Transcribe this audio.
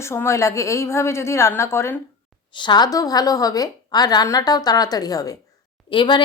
সময় লাগে। এইভাবে যদি রান্না করেন স্বাদও ভালো হবে আর রান্নাটাও তাড়াতাড়ি হবে। এবারে।